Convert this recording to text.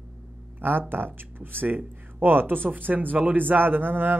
Ah, tá. Tipo, você... Ó, tô sendo desvalorizada,